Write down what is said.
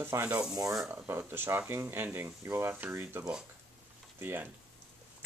To find out more about the shocking ending, you will have to read the book. The end.